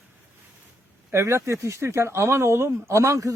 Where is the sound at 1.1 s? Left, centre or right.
Right.